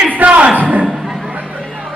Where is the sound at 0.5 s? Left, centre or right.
Right.